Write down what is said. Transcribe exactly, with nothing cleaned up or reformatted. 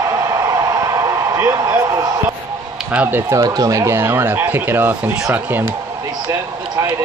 I hope they throw it to him again. I want to pick it off and truck him. They send the tight